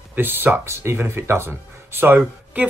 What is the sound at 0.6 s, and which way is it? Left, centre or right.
Speech, right.